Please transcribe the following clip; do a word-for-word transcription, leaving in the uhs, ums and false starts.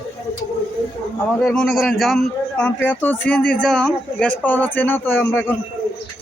আমাদের মনে করেন জাম, পাম্পে এত সিএনজির জাম, গ্যাস পাওয়া যাচ্ছে না, তো আমরা এখন।